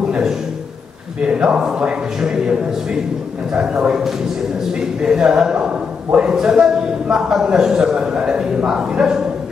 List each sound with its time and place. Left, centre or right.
1.2 s a man's voice: centre
5.0 s a man's voice: centre